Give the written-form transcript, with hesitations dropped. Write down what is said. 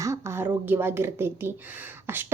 ಆರೋಗ್ಯವಾಗಿರ್ತೈತಿ. ಅಷ್ಟ.